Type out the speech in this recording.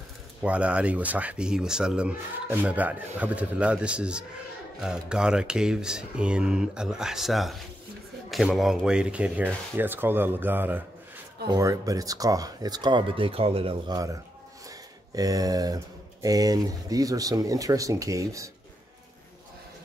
Wa ala alihi wa sahbihi wa sallam. Amma ba'd. Alhamdulillah, this is Ghara Caves in Al-Ahsa. Came a long way to get here. Yeah, it's called Al-Ghara, but it's Qa. It's Qa, but they call it Al-Ghara. And these are some interesting caves.